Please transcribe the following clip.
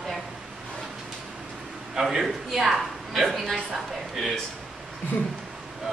There. Out here? Yeah, it must be nice out there. It is.